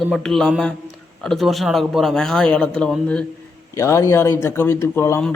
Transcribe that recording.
அது மட்டும் இல்லாமல் அடுத்த வருஷம் நடக்க போகிற மெகா ஏலத்தில் வந்து யார் யாரை தக்க வைத்துக் கொள்ளலாம்.